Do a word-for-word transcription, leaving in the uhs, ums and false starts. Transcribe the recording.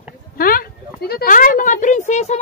Ha? Ay, mga prinsesa.